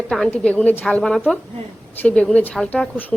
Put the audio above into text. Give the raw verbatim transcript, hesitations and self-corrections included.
একটা আন্টি বেগুনের ঝাল বানাতো, সেই বেগুনের ঝালটা খুব।